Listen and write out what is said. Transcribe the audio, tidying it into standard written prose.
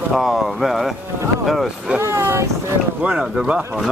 Oh man, that was bueno trabajo, no?